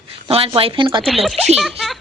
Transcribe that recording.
তোমার বয়ফ্রেন্ড কত লক্ষ্মী।